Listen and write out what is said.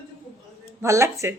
ভাল লাগছে।